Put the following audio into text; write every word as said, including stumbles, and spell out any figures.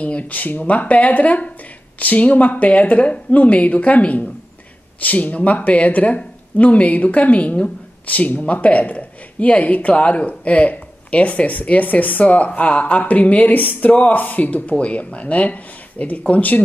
Tinha uma pedra, tinha uma pedra no meio do caminho. Tinha uma pedra no meio do caminho, tinha uma pedra. E aí, claro, é, essa é, essa é só a, a primeira estrofe do poema, né? Ele continua.